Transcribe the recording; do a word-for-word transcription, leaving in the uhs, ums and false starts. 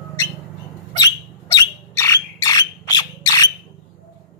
(no speech)